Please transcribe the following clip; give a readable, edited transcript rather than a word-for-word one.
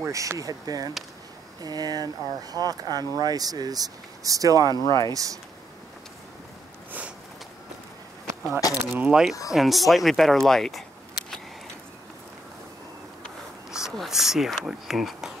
Where she had been, and our hawk on rice is still on rice. In light and slightly better light. So let's see if we can.